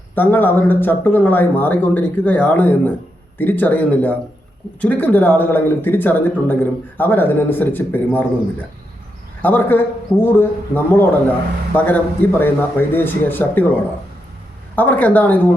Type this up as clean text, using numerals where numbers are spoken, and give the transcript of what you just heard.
തങ്ങൾ അവരുടെ ചട്ടുകങ്ങളായി മാറിക്കൊണ്ടിരിക്കുകയാണ് എന്ന് തിരിച്ചറിയുന്നില്ല. ചുരുക്കം ചില ആളുകളെങ്കിലും തിരിച്ചറിഞ്ഞിട്ടുണ്ടെങ്കിലും അവരതിനനുസരിച്ച് പെരുമാറുന്നുമില്ല. അവർക്ക് കൂറ് നമ്മളോടല്ല, പകരം ഈ പറയുന്ന വൈദേശിക ശക്തികളോടാണ്. അവർക്ക് എന്താണ് ഇതുകൊണ്ട്